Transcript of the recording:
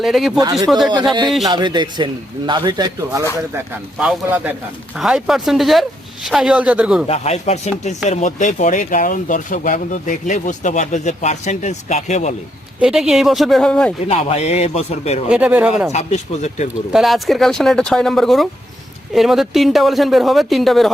এটা কি 25 প্রজেক্ট না 26? নাভি দেখছেন, নাভিটা একটু ভালো করে দেখান, পাওগুলা দেখান। হাই পার্সেন্টেজের শাহিওয়াল জাতের গরু। এটা হাই পার্সেন্টেজের মধ্যেই পড়ে, কারণ দর্শক ভাই বন্ধু দেখলেই বুঝতে পারবে যে পার্সেন্টেজ কাকে বলে। এটা কি এই বছর বের হবে ভাই? না ভাই, এই বছর বের হবে। এটা বের হবে না। 26 প্রজেক্টের গরু। তাহলে আজকের কালেকশনে এটা 6 নম্বর গরু। এর মধ্যে তিনটা বলেছেন বের হবে, তিনটা বের।